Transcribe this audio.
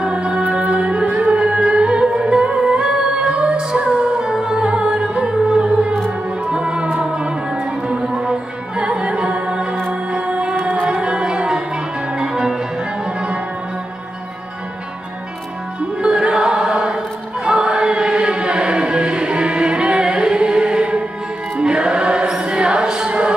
Önünde yaşar bu tatlı emel. Bırak kalbime gireyim, gözyaşlarım.